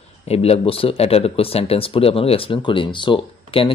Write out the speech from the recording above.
এইবিলাক বস্তু এটা এটাকৈ চেণ্টেঞ্চ পঢ়ি আপোনালোক এক্সপ্লেইন কৰি দিম। চ' কেনে।